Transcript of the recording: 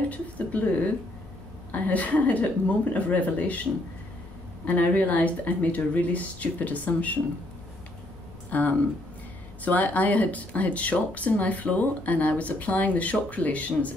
Out of the blue, I had had a moment of revelation, and I realized I'd made a really stupid assumption. So I had shocks in my flow, and I was applying the shock relations.